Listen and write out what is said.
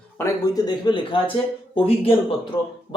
অনেক বইতে দেখবে লেখা আছে অভিজ্ঞানপত্র।